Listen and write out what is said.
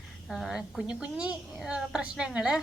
കുഞ്ഞു കുഞ്ഞി പ്രശ്നങ്ങൾ.